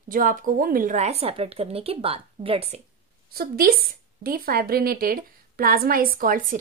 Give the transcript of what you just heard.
जो आपको वो मिल रहा है सेपरेट करने के बाद ब्लड से। So this defibrinated plasma is called serum.